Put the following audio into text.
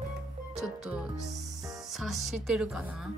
ちょっと察してるかな。